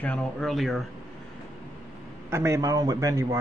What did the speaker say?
Channel earlier. I made my own with Bendy.